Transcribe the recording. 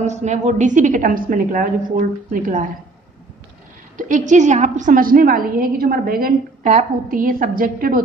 में, वो डीसीबी के टर्म्स में निकला है, जो फोर्स निकला है। तो एक चीज़ यहाँ पर समझने वाली है कि जो हमारा bag and cap होती है सब्जेक्टेड।